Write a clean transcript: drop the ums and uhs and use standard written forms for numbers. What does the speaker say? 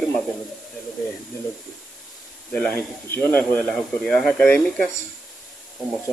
De las instituciones o de las autoridades académicas, como son.